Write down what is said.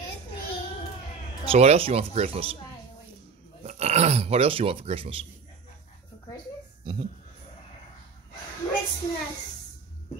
So what else do you want for Christmas? What else do you want for Christmas? For Christmas? Mm-hmm. Christmas.